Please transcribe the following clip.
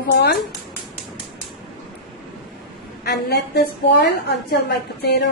On and let this boil until my potato